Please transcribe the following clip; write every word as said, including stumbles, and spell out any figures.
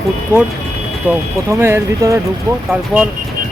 Food court. তো প্রথমে এর ভিতরে ঢুকবো, তারপর।